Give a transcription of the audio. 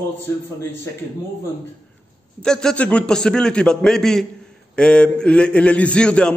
Fourth Symphony, second movement. That's a good possibility, but maybe L'Elisir.